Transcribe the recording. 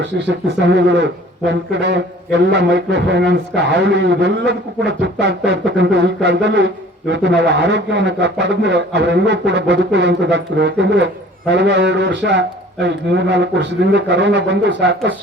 ಶ್ರೀಶಕ್ತಿ ಸಂಘಗಳು ಒಂದ್ ಕಡೆ, ಎಲ್ಲ ಮೈಕ್ರೋ ಫೈನಾನ್ಸ್ ಹಾವಳಿ, ಇದೆಲ್ಲದಕ್ಕೂ ಕೂಡ ತುತ್ತಾಗ್ತಾ ಇರ್ತಕ್ಕಂಥ ಈ ಕಾಲದಲ್ಲಿ ಇವತ್ತು ನಾವು ಆರೋಗ್ಯವನ್ನು ಕಾಪಾಡಿದ್ರೆ ಅವರೆಲ್ಲೂ ಕೂಡ ಬದುಕುವಂತದ್ದಾಗ್ತದೆ. ಯಾಕೆಂದ್ರೆ ಕಳೆದ 2 ವರ್ಷ, 3-4 ವರ್ಷದಿಂದ ಕರೋನಾ ಬಂದು ಸಾಕಷ್ಟು.